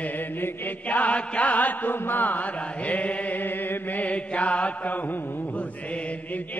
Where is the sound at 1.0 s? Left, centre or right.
Left.